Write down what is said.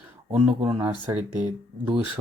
অন্য কোনো নার্সারিতে 200।